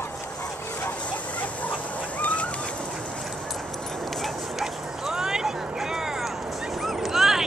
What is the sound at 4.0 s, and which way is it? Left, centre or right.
Dog, centre.